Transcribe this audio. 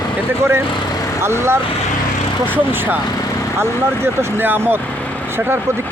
এতে করে আল্লাহর প্রশংসা, আল্লাহর যে এত নেয়ামত, সেটার প্রতি।